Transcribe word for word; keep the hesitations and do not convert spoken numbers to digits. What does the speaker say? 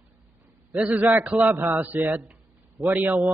This is our clubhouse, Ed. What do you want?